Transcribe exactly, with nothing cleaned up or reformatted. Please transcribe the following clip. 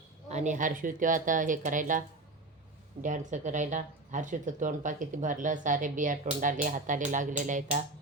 आणि हर्षू तो आता हे करायला, डॅन्स करायला. हर्षूचं तोंड पा किती भरलं, सारे बिया तोंडाले हाताले लागलेले आहेत.